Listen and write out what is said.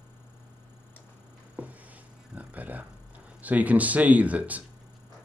That better. So you can see that.